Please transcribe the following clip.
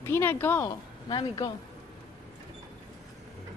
Peanut, go. Mommy, go.